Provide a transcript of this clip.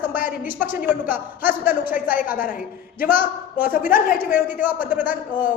स्तंभ आहे आणि निष्पक्ष निवडणुका हा सुद्धा लोकशाहीचा एक आधार आहे. जेव्हा संविधान लिहायची वेळ होती तेव्हा पंतप्रधान